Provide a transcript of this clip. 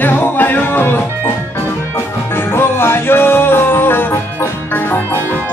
Yehowa yo, Yehowa yo.